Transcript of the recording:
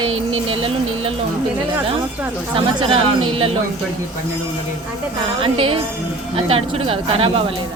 ఇన్ని నెలలు నీళ్ళల్లో ఉంటుంది కదా, సంవత్సరాలు నీళ్ళల్లో ఉంటుంది. అంటే తడుచుడు కాదు, ఖరాబ్ అవ్వలేదు.